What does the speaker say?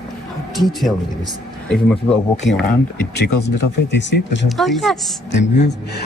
How detailed it is. Even when people are walking around, it jiggles a little bit. Do you see it? Oh, yes. They move.